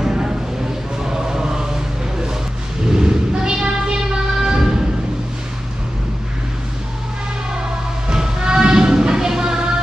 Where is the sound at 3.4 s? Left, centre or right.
Centre.